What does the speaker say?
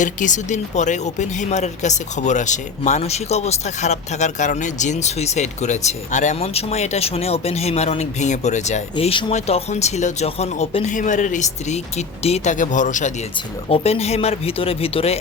এর কিছুদিন পরে ওপেনহেইমারের কাছে খবর আসে মানসিক অবস্থা খারাপ থাকার কারণে জিন সুইসাইড করেছে। আর এমন সময় এটা শুনে ওপেনহেইমার অনেক ভেঙে পড়ে যায়। এই সময় তখন ছিল যখন ওপেনহেইমারের স্ত্রী কিট্টি তাকে ভরসা দিয়েছিল। ওপেনহেইমার ভিতরে ভিতরে